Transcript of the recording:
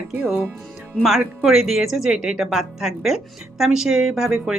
কি, ও মার্ক করে দিয়েছে যে এটা এটা বাদ থাকবে। তা আমি সেভাবে করে।